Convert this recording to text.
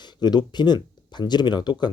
그리고 높이는 반지름이랑 똑같네.